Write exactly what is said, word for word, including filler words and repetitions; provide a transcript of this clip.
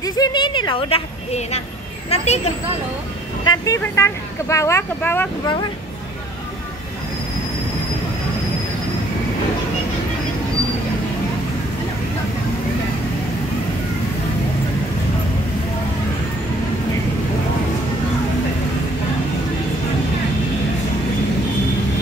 Di sini ini loh udah. Ini, nah, nanti nanti bentar ke bawah, ke bawah, ke bawah.